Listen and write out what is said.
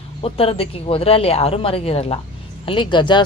ಉತ್ತರ ದಿಕ್ಕಿಗೆ ಹೋದರೆ ಅಲ್ಲಿ ಯಾರೂ ಮಲಗಿರಲ್ಲ, ಅಲ್ಲಿ ಗಜ.